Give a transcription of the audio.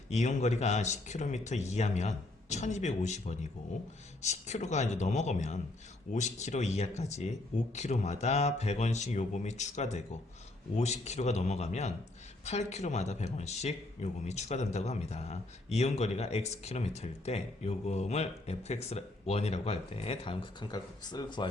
이용거리가 10km 이하면 1250원이고 10km가 이제 넘어가면 50km 이하까지 5km마다 100원씩 요금이 추가되고 50km가 넘어가면 8km마다 100원씩 요금이 추가된다고 합니다. 이용거리가 xkm일 때 요금을 fx1이라고 할 때 다음 극한값을 구하시오.